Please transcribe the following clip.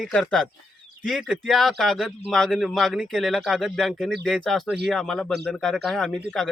करतात, ती त्या कागद मागणी मागणी केलेला कागद बँकेने द्यायचा असतो. ही आम्हाला बंधनकारक आहे. आम्ही ती कागद.